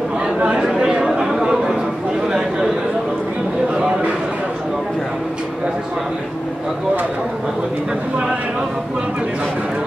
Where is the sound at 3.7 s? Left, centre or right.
Right.